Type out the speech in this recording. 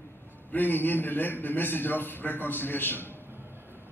Bringing in the message of reconciliation.